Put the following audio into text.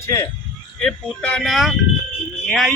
છે એ પોતાના ન્યાય.